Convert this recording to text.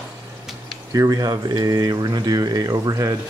Here we have we're going to do a overhead.